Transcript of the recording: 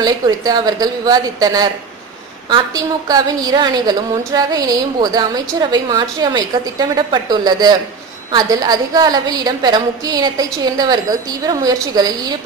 நிலை குறித்து அவர்கள் விவாதித்தனர். அதிமுகவின் இரு அணிகளும் ஒன்றாக இணையும் போது அமைச்சரவை மாற்றி அமைக்க திட்டமிடப்பட்டுள்ளது. அதில் அதிக அளவில் இடம்பெற முக்கிய இனத்தைச் சேர்ந்தவர்கள் தீவிர முயற்சிகளில்.